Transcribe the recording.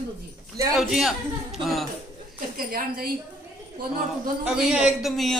अब जी हाँ। हाँ। अब यहाँ एकदम ही।